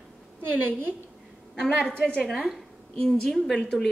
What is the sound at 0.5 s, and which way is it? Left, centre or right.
Speech, right.